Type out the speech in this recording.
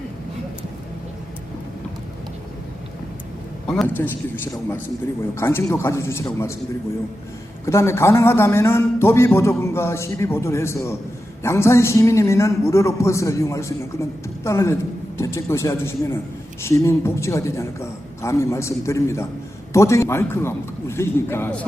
발전시켜 주시라고 말씀드리고요. 관심도 가져주시라고 말씀드리고요. 그 다음에 가능하다면은 도비 보조금과 시비 보조를 해서 양산 시민이면은 무료로 버스를 이용할 수 있는 그런 특단의 대책도 세워주시면은 시민 복지가 되지 않을까 감히 말씀드립니다. 도정 마이크가 울리니까.